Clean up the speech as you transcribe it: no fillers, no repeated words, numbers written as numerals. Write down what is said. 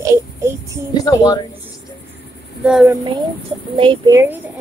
There's no water in 1880s. The remains lay buried.